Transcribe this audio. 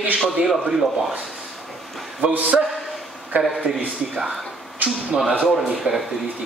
Umetniško delo Brillo Boxes v vseh karakteristikah, čutno-nazornih karakteristikah,